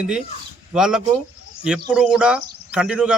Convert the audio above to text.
వాళ్లకు ఎప్పుడు కూడా కంటిన్యూగా.